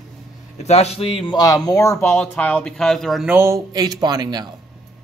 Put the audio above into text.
It's actually more volatile because there are no H bonding now.